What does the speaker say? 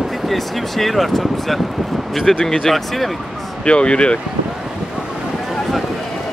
Eski bir şehir var, çok güzel. Biz de dün gece Taksiyle mi gittiniz? Yok, yürüyerek. Çok uzak.